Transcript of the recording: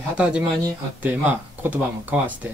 畑島に会って、まあ、言葉も交わして。